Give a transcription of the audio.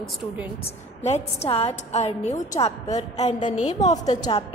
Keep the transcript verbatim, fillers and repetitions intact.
Students, let's start our new chapter, and the name of the chapter.